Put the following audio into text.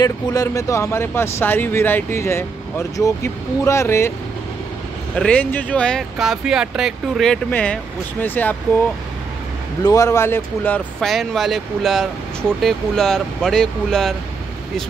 Cooler में तो हमारे पास सारी वैरायटीज है और जो कि पूरा रेंज जो है काफ़ी अट्रैक्टिव रेट में है। उसमें से आपको ब्लोअर वाले कूलर, फैन वाले कूलर, छोटे कूलर, बड़े कूलर, इस।